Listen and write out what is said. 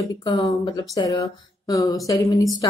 मतलब सेरेमनी।